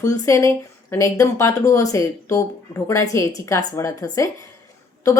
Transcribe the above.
ફૂલશે નહીં અને એકદમ પાતળું હશે તો ઢોકળા છે એ ચિકાસવાળા થશે. તો.